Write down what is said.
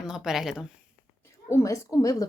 Перегляду. У миску ми вливаємо.